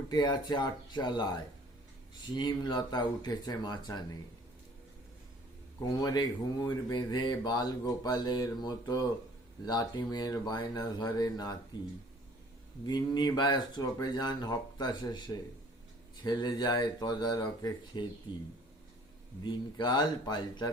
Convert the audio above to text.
ফুটে আছে আটচালায়, শিমলতা উঠেছে মাচানে। কোমরে ঘুঙুর বেঁধে বালগোপালের মতো লাটিমের বায়না ধরে নাতি। গিন্নি বায়স্কোপে যান হপ্তা শেষে, ছেলে যায় তদারকে খেতি। দিনকাল পাল্টা।